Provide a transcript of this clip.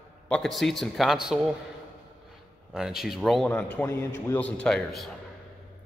Bucket seats and console, and she's rolling on 20-inch wheels and tires.